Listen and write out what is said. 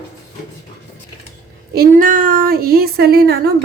ಇನ್ನು ಈ ಸಲ ನಾನು.